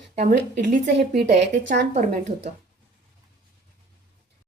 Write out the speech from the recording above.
त्यामुळे इडलीचं हे पीठ आहे ते छान फर्मेंट होतं.